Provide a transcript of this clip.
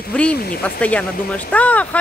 Времени постоянно думаешь, да,